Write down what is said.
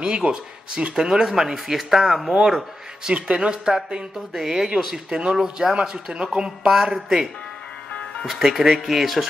Amigos, si usted no les manifiesta amor, si usted no está atento de ellos, si usted no los llama, si usted no comparte, ¿usted cree que eso es